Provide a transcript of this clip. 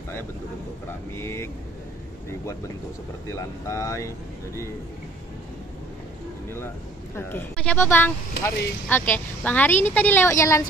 Saya bentuk-bentuk keramik, dibuat bentuk seperti lantai. Jadi inilah. Oke. Ya. Siapa Bang? Hari. Oke, Bang Hari ini tadi lewat jalan.